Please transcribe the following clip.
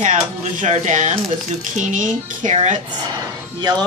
Have Le Jardin with zucchini, carrots, yellow